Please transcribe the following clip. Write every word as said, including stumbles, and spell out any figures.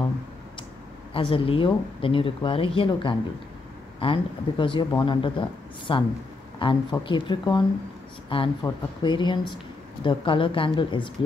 As a Leo, then you require a yellow candle, and because you're born under the sun. And for Capricorns and for Aquarians, the color candle is black.